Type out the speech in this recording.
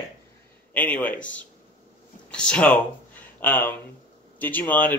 Anyways, so Digimon.